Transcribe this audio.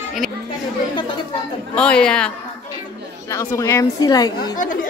Ini. Oh iya. Langsung MC lagi.